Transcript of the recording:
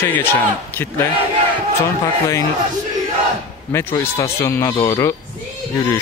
Geçen kitle Turnpike Lane metro istasyonuna doğru yürüyüş.